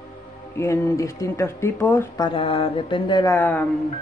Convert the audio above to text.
Y en distintos tipos, para depende de la.